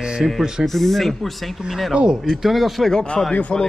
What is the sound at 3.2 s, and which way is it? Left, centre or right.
Speech, centre.